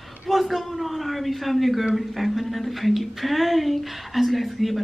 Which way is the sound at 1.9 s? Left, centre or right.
Centre.